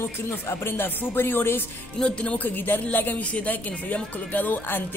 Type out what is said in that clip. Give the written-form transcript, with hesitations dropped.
Tenemos que irnos a prendas superiores y nos tenemos que quitar la camiseta que nos habíamos colocado antes.